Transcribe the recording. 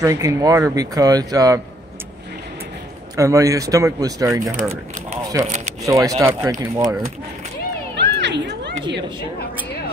Drinking water because my stomach was starting to hurt. Oh, so I stopped drinking water. Hi, how are you? How are you?